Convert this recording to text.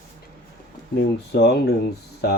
1213